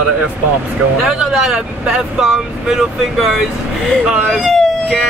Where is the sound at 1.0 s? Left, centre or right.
Centre.